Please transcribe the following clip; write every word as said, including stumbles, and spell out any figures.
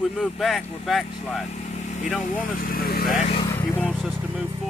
We move back, we're backsliding. He don't want us to move back. He wants us to move forward.